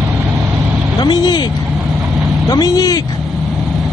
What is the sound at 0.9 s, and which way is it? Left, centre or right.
Speech, left.